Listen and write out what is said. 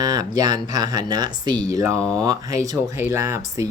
ภ ยานพาหนะสี่ล้อ ให้โชคให้ลาภ